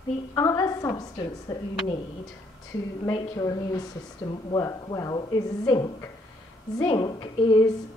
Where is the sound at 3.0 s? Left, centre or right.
Centre.